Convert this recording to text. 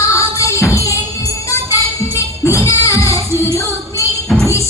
കാവലില്ലെന്നു തന്നെ നിനച്ചു രുക്മിണി.